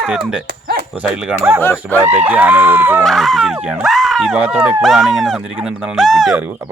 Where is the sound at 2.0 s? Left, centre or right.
Right.